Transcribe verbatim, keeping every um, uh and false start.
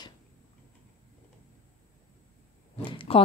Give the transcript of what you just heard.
Quand